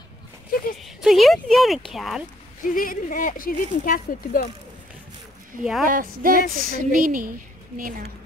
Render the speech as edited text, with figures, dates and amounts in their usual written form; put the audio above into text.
So here's the other cat. She's eating cat food to go. Yeah. Yes, that's Nini. Nina.